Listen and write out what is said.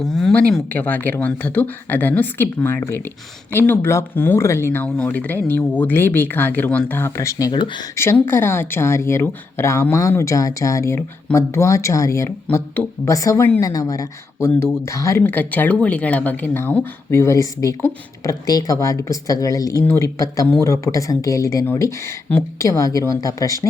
ತುಂಬಾ ಮುಖ್ಯವಾಗಿರುವಂಥದ್ದು, ಅದನ್ನು ಸ್ಕಿಪ್ ಮಾಡಬೇಡಿ. ಇನ್ನು ಬ್ಲಾಕ್ 3ರಲ್ಲಿ ನಾವು ನೋಡಿದರೆ ನೀವು ಓದಲೇಬೇಕಾಗಿರುವಂತಹ ಪ್ರಶ್ನೆಗಳು ಶಂಕರಾಚಾರ್ಯರು, ರಾಮಾನುಜಾಚಾರ್ಯರು, ಮಧ್ವಾಚಾರ್ಯರು ಮತ್ತು ಬಸವಣ್ಣನವರ ಒಂದು ಧಾರ್ಮಿಕ ಚಳುವಳಿಗಳ ಬಗ್ಗೆ ನಾವು ವಿವರಿಸಬೇಕು. ಪ್ರತ್ಯೇಕವಾಗಿ ಪುಸ್ತಕಗಳಲ್ಲಿ 223 ಪುಟ ಸಂಖ್ಯೆಯಲ್ಲಿದೆ ನೋಡಿ, ಮುಖ್ಯವಾಗಿರುವಂಥ ಪ್ರಶ್ನೆ.